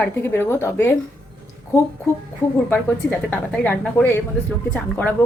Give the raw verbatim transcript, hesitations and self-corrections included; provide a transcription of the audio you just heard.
বাড়ি থেকে বেরোবো, তবে খুব খুব খুব হুড়পাড় করছি যাতে তাড়াতাড়ি রান্না করে এর মধ্যে শ্লোককে চান করাবো।